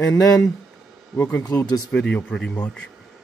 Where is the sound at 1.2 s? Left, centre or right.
Left.